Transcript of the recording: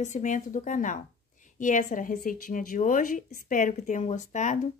Crescimento do canal. E essa era a receitinha de hoje, espero que tenham gostado.